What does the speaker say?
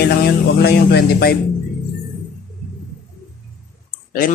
Lang yun, wag lang yung 25. Ayun.